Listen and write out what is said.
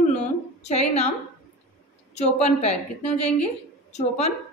9 6 9 54 पैर। कितने हो जाएंगे? 54।